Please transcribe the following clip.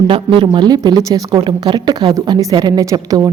మీరు మళ్ళీ పెళ్లి చేసుకోవటం కరెక్ట్ కాదు అని శరణ్య చెప్తూ.